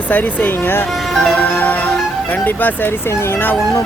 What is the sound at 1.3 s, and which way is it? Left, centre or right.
Speech, left.